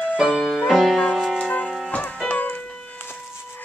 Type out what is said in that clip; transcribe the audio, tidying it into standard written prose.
(no speech)